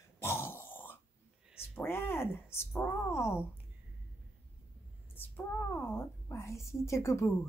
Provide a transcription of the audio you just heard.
Spread, sprawl, sprawl. Otherwise, he's a good boy.